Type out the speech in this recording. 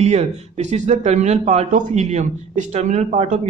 This is the terminal part of ileum. इस terminal part of